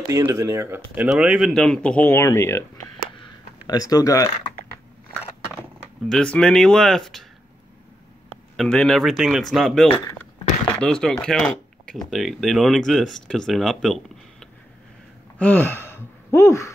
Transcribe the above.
The end of an era. And I'm not even done with the whole army yet. I still got this many left. And then everything that's not built. But those don't count because they don't exist because they're not built. Whew.